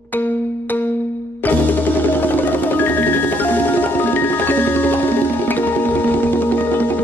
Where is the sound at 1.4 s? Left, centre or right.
Left.